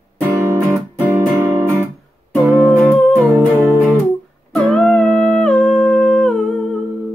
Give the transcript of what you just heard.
Ooh, ooh.